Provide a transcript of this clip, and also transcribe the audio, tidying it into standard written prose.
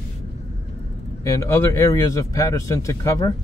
And other areas of Paterson to cover.